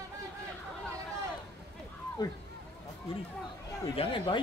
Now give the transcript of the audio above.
Oi, apa ni? Oi, jangan bahaya.